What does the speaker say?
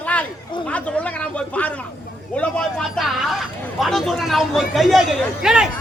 மாத்த உள்ளக்கிறான், போய் பாருங்க. உள்ள போய் பார்த்தா வடை சொல்றாங்க, அவங்க ஒரு கையே கிடையாது.